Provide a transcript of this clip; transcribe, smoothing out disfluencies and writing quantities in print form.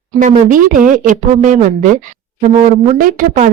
நம்ம வீடு எப்பவுமே வந்து நம்ம ஒரு முன்னேற்ற பாதை.